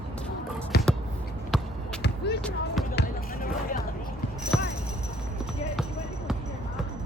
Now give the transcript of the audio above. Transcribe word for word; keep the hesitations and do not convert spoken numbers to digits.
Who's in